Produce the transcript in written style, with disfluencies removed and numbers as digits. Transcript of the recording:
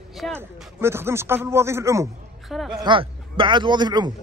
ان شاء الله. ما تخدمش قا في الوظيفة العموم. خلاص. هاي بعد الوظيفة العموم.